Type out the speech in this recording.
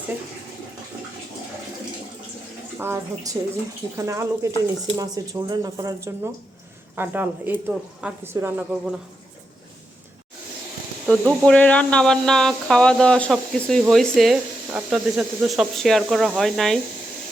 আর হচ্ছে এই যে এখানে আলু কেটে নিচ্ছি মাছের ঝোল রান্না করার জন্য, আর ডাল, এই তো, আর কিছু রান্না করব না। তো দুপুরে রান্না বান্না খাওয়া দাওয়া সব কিছুই হয়েছে, আপনাদের সাথে তো সব শেয়ার করা হয় নাই।